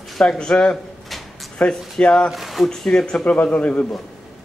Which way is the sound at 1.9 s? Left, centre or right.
Centre.